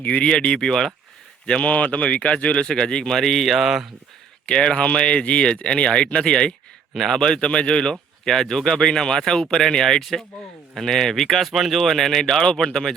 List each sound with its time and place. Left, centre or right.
0.0 s speech: left; by 3.8 s centre
4.4 s speech: centre
6.9 s speech: centre
7.2 s speech: centre